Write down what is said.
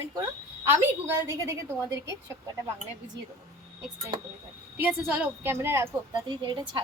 করো, আমি গুগল দেখে দেখে তোমাদেরকে সবকটা বাংলায় বুঝিয়ে দেবো, এক্সপ্লেন করে করে। ঠিক আছে, চলো ক্যামেরা রাখো, তাড়াতাড়ি এটা।